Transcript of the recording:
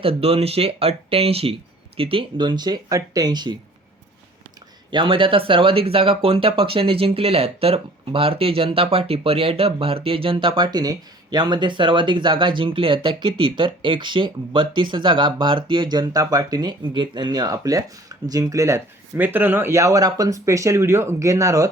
तर 288. किती? 288. यामध्ये आता सर्वाधिक जागा कोणत्या पक्षाने जिंकलेल्या आहेत? तर भारतीय जनता पार्टी, पर्याय ड, भारतीय जनता पार्टीने यामध्ये सर्वाधिक जागा जिंकल्या आहेत. त्या किती? तर 132 जागा भारतीय जनता पार्टीने आपल्या जिंकलेल्या आहेत. मित्रांनो, यावर आपण स्पेशल व्हिडिओ घेणार आहोत.